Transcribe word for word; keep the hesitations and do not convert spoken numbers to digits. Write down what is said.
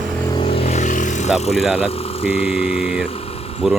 दापोलीला आलात की. बुरुण.